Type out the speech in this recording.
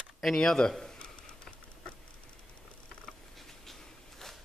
Any other?